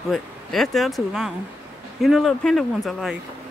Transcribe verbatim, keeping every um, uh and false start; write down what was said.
But that's still too long. You know, little pendant ones are like.